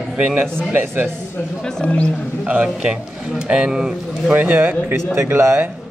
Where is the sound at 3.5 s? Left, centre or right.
Centre.